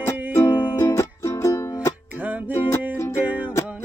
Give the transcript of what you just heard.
Coming down on